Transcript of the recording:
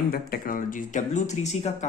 Web technologies. W3C का।